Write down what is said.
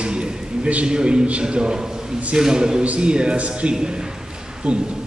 Invece io incito insieme alle poesie a scrivere, punto.